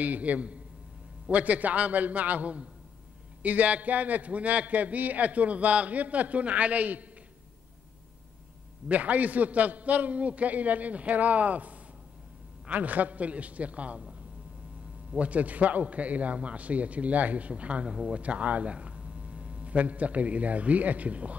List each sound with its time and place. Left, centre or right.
0.0 s a man's voice: right
8.8 s a man's voice: right
15.1 s a man's voice: right
17.8 s speech: right
18.2 s speech: right